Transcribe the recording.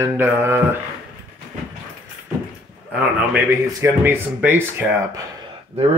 And I don't know, maybe he's getting me some Basecap. There